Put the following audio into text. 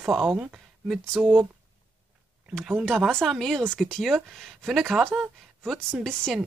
Vor Augen mit so Unterwasser-Meeresgetier. Für eine Karte wird es ein bisschen